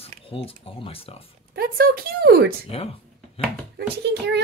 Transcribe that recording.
Holds all my stuff. That's so cute. Yeah, yeah. And then she can carry